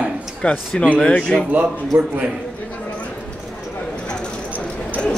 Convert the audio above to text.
Cassino Alegre. Shuffle up, wordplay.